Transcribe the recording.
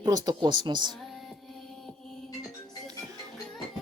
Просто космос.